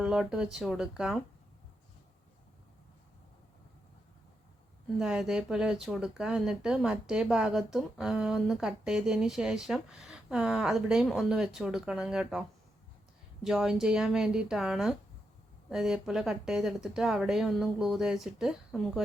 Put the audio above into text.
മുകളിലോട്ട് വെച്ച് കൊടുക്കാം. എന്താ ഇതേപോലെ വെച്ച് കൊടുക്കുക. എന്നിട്ട് മറ്റേ ഭാഗത്തും ഒന്ന് കട്ട് ചെയ്തതിന് ശേഷം അവിടെയും ഒന്ന് വെച്ച് കൊടുക്കണം കേട്ടോ. ജോയിൻ ചെയ്യാൻ വേണ്ടിയിട്ടാണ്. അതേപോലെ കട്ട് ചെയ്തെടുത്തിട്ട് അവിടെയും ഒന്നും ഗ്ലൂ തേച്ചിട്ട് നമുക്ക്.